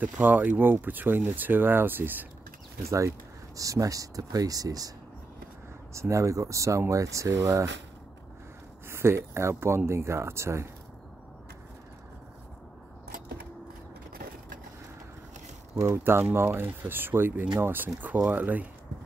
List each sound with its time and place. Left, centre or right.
0.0 s speech: right
3.5 s speech: right
5.9 s speech: right
8.8 s speech: right
15.7 s speech: right